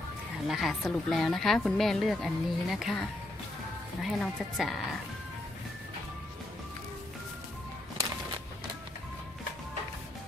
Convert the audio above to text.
เอาละค่ะสรุปแล้วนะคะ คุณแม่เลือกอันนี้นะคะ มาให้น้องจ๊ะจ๋า